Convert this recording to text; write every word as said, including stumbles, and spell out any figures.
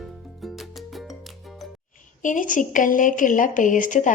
ഇനി ചിക്കനിലേക്കുള്ള പേസ്റ്റ്.